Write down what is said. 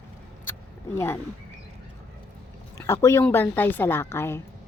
Ayan. Ako yung bantay sa lakay.